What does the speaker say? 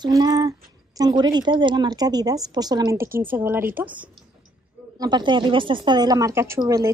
Una cangurerita de la marca Adidas por solamente 15 dolaritos. En la parte de arriba está esta de la marca True Religion.